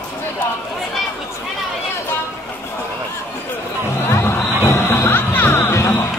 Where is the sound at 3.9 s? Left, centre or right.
Left.